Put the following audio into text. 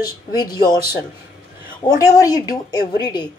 With yourself. Whatever you do every day.